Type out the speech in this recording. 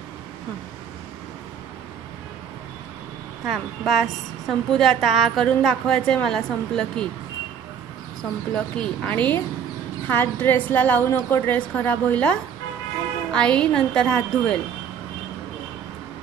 थांब, बास, संपू दे आता. आ करून दाखवायचंय मला संपलं की, संपलं की. आणि हात ड्रेसला लावू नको, ड्रेस खराब होईल. आई नंतर हात धुवेल.